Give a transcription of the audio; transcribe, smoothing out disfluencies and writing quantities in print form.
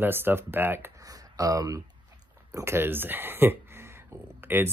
That stuff back, because it's